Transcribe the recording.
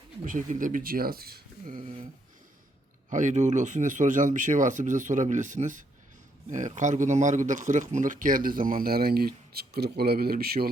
Bu şekilde bir cihaz. Hayırlı uğurlu olsun. Ne soracağınız bir şey varsa bize sorabilirsiniz. Kargoda margoda kırık mırık geldiği zaman da herhangi kırık olabilir, bir şey olabilir.